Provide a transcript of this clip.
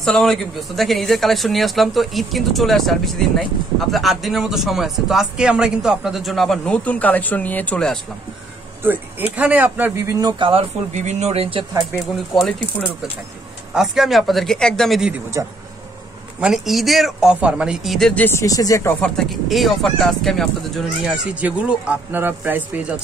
আসসালামু আলাইকুম। তো দেখেন ঈদের কালেকশন নিয়ে আসলাম। তো ঈদ কিন্তু চলে আসছে, আর বেশি দিন নাই, আপনার 8 দিনের মতো সময় আছে। তো আজকে আমরা কিন্তু আপনাদের জন্য আবার নতুন কালেকশন নিয়ে চলে আসলাম। তো এখানে আপনার বিভিন্ন কালারফুল বিভিন্ন রেঞ্জের থাকবে এবং কোয়ালিটি ফুলের উপরে থাকবে। আজকে আমি আপনাদেরকে একদমই দিয়ে দিব, যান মানে ঈদের অফার, মানে ঈদের যে শেষে যে একটা অফার থাকে, এই অফারটা আজকে আমি আপনাদের জন্য নিয়ে আসি, যেগুলো আপনারা প্রাইস পেয়ে যাচ্ছেন।